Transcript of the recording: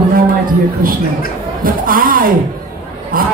No, my dear Krishna, but I